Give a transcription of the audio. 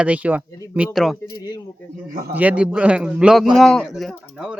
જશો મિત્રો. જેદી બ્લોગમાં.